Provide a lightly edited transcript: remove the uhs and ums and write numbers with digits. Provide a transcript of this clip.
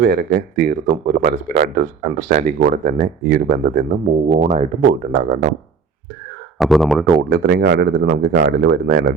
പേരൊക്കെ തീർത്തും ഒരു പരസ്പര അണ്ടർസ്റ്റാൻഡിങ്ങോടെ തന്നെ ഈ ഒരു ബന്ധത്തിൽ നിന്ന് മൂവ് ഓൺ ആയിട്ട് പോയിട്ടുണ്ടാകാം കേട്ടോ. അപ്പോൾ നമ്മൾ ടോട്ടൽ ഇത്രയും കാർഡ് എടുത്തിട്ട് നമുക്ക് കാർഡിൽ വരുന്ന എനർജി.